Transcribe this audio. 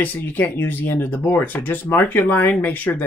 So you can't use the end of the board. So just mark your line, make sure that